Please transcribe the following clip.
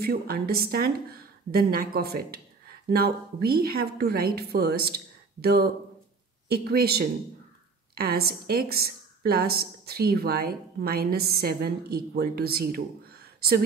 If you understand the knack of it. Now we have to write first the equation as x plus 3y minus 7 equal to 0. So